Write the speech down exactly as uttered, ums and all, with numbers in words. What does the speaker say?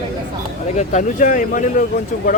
అలాగే తనుజ ఇమానీలో కొంచెం గొడవ.